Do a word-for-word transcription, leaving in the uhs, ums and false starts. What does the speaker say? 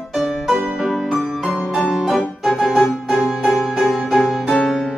(no speech)